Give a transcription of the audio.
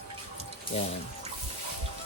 Yan.